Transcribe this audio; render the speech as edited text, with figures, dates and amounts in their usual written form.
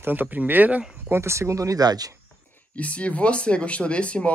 Tanto a primeira quanto a segunda unidade. E se você gostou desse imóvel,